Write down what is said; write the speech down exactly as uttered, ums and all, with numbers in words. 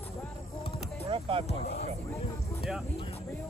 We're up five points. Let's go. Yeah.